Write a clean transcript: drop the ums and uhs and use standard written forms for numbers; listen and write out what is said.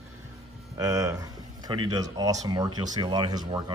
Cody does awesome work. You'll see a lot of his work